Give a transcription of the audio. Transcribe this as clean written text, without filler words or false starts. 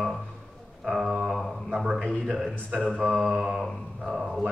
number 8 instead of.